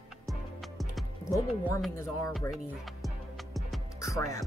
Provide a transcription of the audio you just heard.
Global warming is already crap.